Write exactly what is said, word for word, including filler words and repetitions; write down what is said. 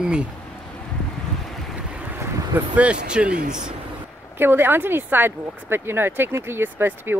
Me. The first chilies. Okay, well, there aren't any sidewalks, but you know, technically you're supposed to be